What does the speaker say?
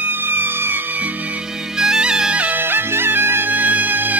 (no speech)